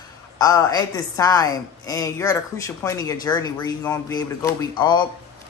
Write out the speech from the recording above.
At this time, and you're at a crucial point in your journey where you're going to be able to go be all.